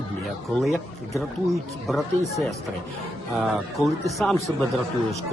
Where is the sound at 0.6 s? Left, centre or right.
Centre.